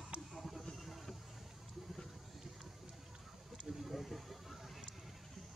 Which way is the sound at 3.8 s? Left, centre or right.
Centre.